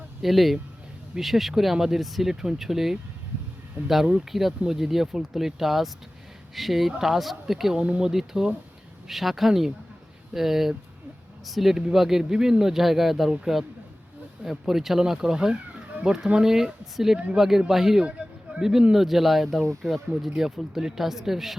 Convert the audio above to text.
এলে বিশেষ করে আমাদের সিলেট অঞ্চলে দারুল কিরাত মজিদিয়া ফুলতলী ট্রাস্ট, সেই ট্রাস্ট থেকে অনুমোদিত শাখা নিয়ে সিলেট বিভাগের বিভিন্ন জায়গায় দারুল কিরাত পরিচালনা করা হয়। বর্তমানে সিলেট বিভাগের বাহিরেও বিভিন্ন জেলায় দারুল কিরাত মজিদিয়া ফুলতলী ট্রাস্টের।